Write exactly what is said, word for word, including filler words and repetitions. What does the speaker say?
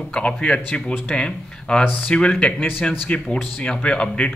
काफ़ी अच्छी पोस्टें हैं। सिविल टेक्नीशियंस की पोस्ट यहाँ पे अपडेट।